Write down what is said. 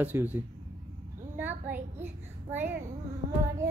سی اسی۔ نہ بھائی، بھائی مارے۔